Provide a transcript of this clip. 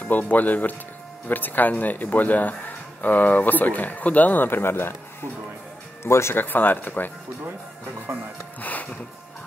Был более вертикальный и более высокий. Худой, ну, например, да. Худой. Больше как фонарь такой. Худой, как фонарь.